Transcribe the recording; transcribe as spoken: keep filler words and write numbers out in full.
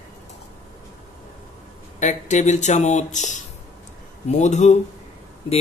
এক টেবিল চামচ মধু।